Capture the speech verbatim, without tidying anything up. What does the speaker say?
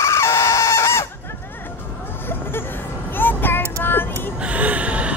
Get there, Mommy.